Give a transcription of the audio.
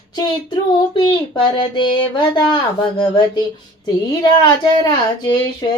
చిద్రూపీ పరదేవతా Bhagavati Sri Rajarajeshwari.